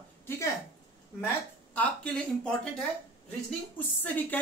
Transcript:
ठीक है। मैथ आपके लिए इंपॉर्टेंट है, रीजनिंग उससे भी कई।